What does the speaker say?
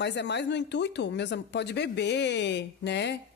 Mas é mais no intuito, mesmo, pode beber, né?